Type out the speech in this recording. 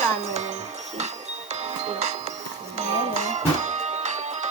하면은 키고 이렇게. 네.